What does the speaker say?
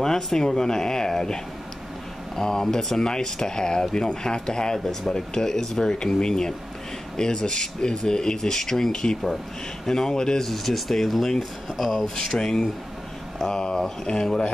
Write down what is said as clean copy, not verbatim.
Last thing we're going to add, that's a nice to have, you don't have to have this, but it is very convenient, is a string keeper. And all it is is just a length of string, and what I